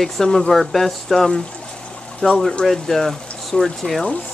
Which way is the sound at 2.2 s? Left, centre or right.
Centre.